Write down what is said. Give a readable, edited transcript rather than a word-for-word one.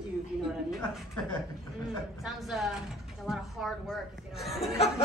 You, if you know what I mean. Sounds like a lot of hard work, if you know what I mean.